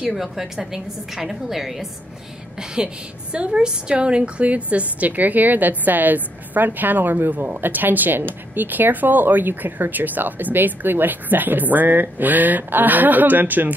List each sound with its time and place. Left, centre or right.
0.1 s a woman's voice: centre
2.8 s a woman's voice: centre; by 13.7 s right